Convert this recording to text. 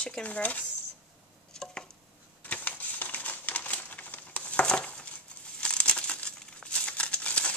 Chicken breast.